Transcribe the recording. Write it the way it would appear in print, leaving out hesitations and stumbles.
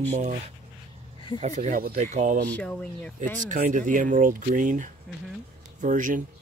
I forgot what they call them. Showing your fangs, It's kind of the emerald green version.